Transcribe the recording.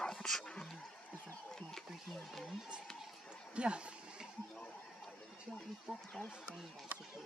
Ouch. Is that like breaking your bones? Yeah. Yeah, we both pain basically.